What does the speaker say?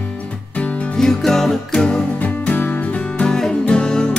You're gonna go, I know.